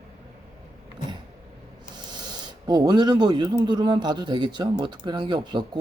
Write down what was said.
네. 뭐 오늘은 뭐 이 정도로만 봐도 되겠죠. 뭐 특별한 게 없었고.